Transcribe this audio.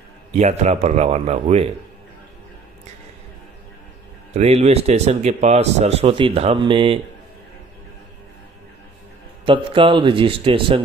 यात्रा पर रवाना हुए। रेलवे स्टेशन के पास सरस्वती धाम में तत्काल रजिस्ट्रेशन।